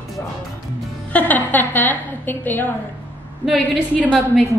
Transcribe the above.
Raw. I think they are. No, you can just heat them up and make them